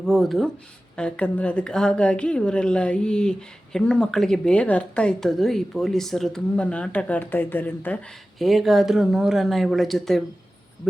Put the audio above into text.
ಇರ್ಬೋದು. ಯಾಕಂದರೆ ಅದಕ್ಕೆ ಹಾಗಾಗಿ ಇವರೆಲ್ಲ ಈ ಹೆಣ್ಣು ಮಕ್ಕಳಿಗೆ ಬೇಗ ಅರ್ಥ ಆಯ್ತದು, ಈ ಪೊಲೀಸರು ತುಂಬ ನಾಟಕ ಆಡ್ತಾ ಇದ್ದಾರೆ ಅಂತ. ಹೇಗಾದರೂ ನೂರನ್ನ ಇವಳ ಜೊತೆ.